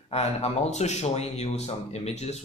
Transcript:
And I'm also showing you some images.